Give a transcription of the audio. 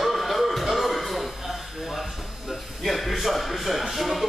Второй, второй, второй. Нет, прижать, прижать. Животом.